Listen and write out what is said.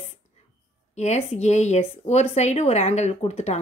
SAS ஒரு side ஒரு angle கொடுத்துட்டாங்க.